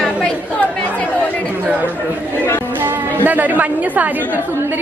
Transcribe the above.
ഇതാണ് ഒരു മഞ്ഞ സാരി എടുത്തൊരു സുന്ദരി.